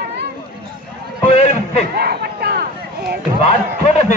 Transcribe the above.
12-6। इस बार छोटे से।